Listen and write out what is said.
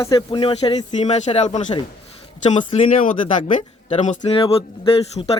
আছে পূর্ণিমা শাড়ি, সীমা শাড়ি, আলপনা শাড়ি হচ্ছে মসলিনের মধ্যে থাকবে। যারা মসলিনের মধ্যে সুতার।